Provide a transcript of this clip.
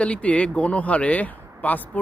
ইতালিতে গণহারে পাসপোর্ট।